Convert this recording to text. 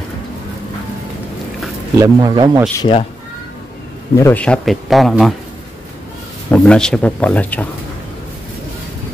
Lấy mua rau mua xe nhớ rồi sắp bị to là nó một nó sẽ bỏ bỏ lại cho.